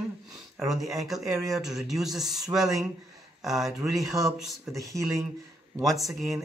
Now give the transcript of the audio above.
Around the ankle area to reduce the swelling. It really helps with the healing once again.